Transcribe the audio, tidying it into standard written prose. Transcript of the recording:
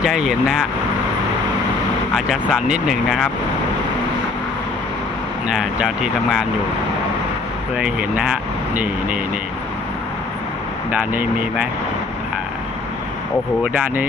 จะเห็นนะฮะ อาจจะสั่นนิดหนึ่งนะครับ นะเจ้าที่ทำงานอยู่ เพื่อให้เห็นนะฮะนี่นี่นี่ ด้านนี้มีไหม โอ้โหด้านนี้